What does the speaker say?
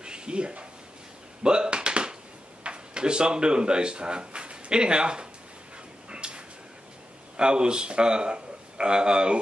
Shit. But it's something to do in day's time. Anyhow, I